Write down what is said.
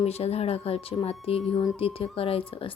झाडाखालची माती घेऊन तिथे करायचं असतं.